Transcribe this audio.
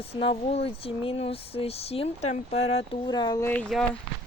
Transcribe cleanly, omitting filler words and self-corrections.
На вулиці мінус 7 температура, але я.